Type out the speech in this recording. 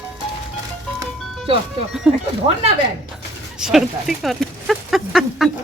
চ চ, একটা ধর না ব্যাগ। সত্যি কথা।